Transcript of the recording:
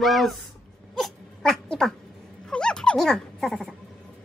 ます。ほら、1本。2本。そうそうそうそう。